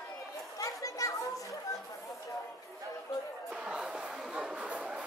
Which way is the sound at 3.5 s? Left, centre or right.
Centre.